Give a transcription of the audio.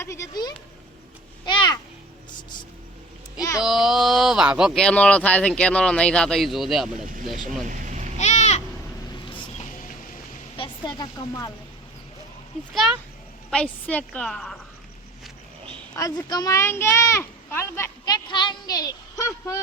જતી એ. એ તો વાઘો કેનોળો થાય છે ને કેનોળો નહીં થતો એ જોદે આપણે દુશ્મન. ए, पैसे का कमाल है। किसका? पैसे का। आज कमाएंगे, कल बैठ के खाएंगे।